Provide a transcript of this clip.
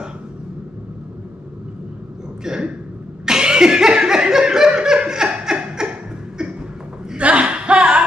Okay.